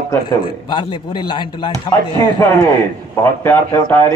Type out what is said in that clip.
करते हुए बाहरले पूरी line to line ठप। अच्छी सर्विस, बहुत प्यार से उठाया।